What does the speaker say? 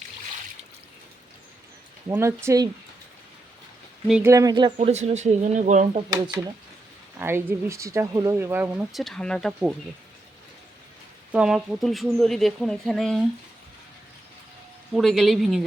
মনে হচ্ছে এই মেঘলা মেঘলা করেছিল, সেই জন্য গরমটা পড়েছিল। আর এই যে বৃষ্টিটা হলো, এবার মনে হচ্ছে ঠান্ডাটা পড়বে। তো আমার পুতুল সুন্দরী দেখুন এখানে পড়ে গেলেই ভেঙে যাবে।